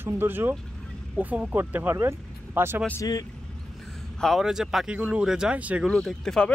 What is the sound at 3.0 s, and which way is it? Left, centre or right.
Speech, left.